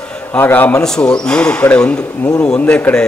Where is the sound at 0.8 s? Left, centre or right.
Centre.